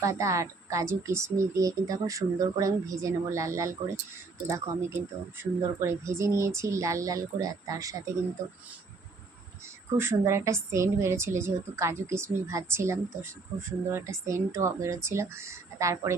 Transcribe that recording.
পাতা আর কাজু কিশমিশ দিয়ে কিন্তু এখন সুন্দর করে আমি ভেজে নেবো লাল লাল করে। তো দেখো আমি কিন্তু সুন্দর করে ভেজে নিয়েছি লাল লাল করে, আর তার সাথে কিন্তু খুব সুন্দর একটা সেন্ট বেরোচ্ছিলো, যেহেতু কাজু কিশমিশ ভাজছিলাম তো খুব সুন্দর একটা সেন্টও বেরোচ্ছিলো। তারপরে।